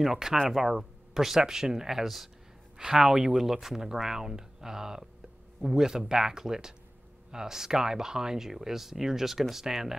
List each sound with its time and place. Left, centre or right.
0.0 s speech: centre
2.8 s speech: centre
3.6 s speech: centre